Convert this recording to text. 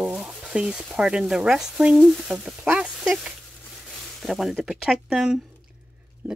Please pardon the rustling of the plastic, but I wanted to protect them.